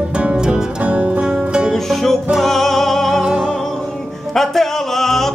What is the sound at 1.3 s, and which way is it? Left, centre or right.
Music, centre.